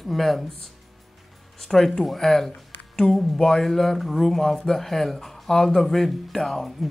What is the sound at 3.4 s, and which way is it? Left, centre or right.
Speech, centre.